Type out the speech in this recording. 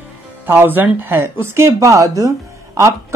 1000 है। उसके बाद आपका।